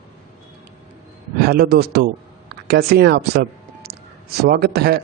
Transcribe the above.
Hello दोस्तों, कैसे हैं आप सब। स्वागत है।